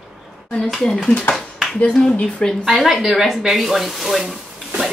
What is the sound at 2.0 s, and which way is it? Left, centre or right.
Speech, left.